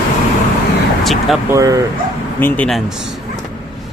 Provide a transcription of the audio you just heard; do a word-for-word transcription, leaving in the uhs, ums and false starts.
Check up or maintenance.